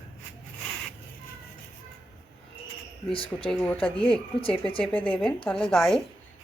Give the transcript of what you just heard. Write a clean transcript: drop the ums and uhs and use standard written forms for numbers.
বিস্কুটের গুঁড়োটা দিয়ে একটু চেপে চেপে দেবেন, তাহলে গায়ে।